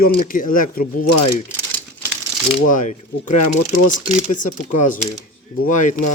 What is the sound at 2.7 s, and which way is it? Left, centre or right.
Speech, left.